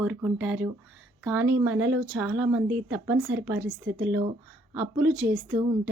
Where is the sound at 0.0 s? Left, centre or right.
Centre.